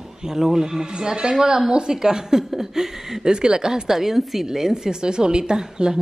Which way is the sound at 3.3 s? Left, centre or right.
Right.